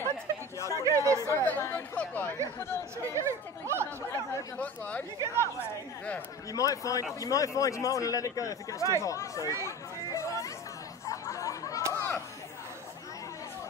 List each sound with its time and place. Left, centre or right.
0.6 s a sound: left
0.8 s chatter: right
1.3 s speech: centre
3.2 s chatter: right
4.6 s speech: centre
5.2 s a woman's voice: right
6.5 s a man's voice: left
11.1 s a sound: left
11.9 s chatter: left